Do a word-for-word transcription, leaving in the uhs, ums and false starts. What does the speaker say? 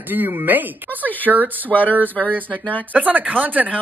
Do you make? Mostly shirts, sweaters, various knickknacks. That's not a content house.